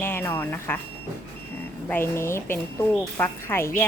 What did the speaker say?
แน่นอนนะคะ ใบนี้เป็นตู้ฟักไข่แยก